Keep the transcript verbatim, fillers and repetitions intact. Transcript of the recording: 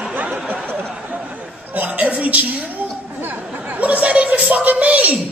On every channel? What does that even fucking mean?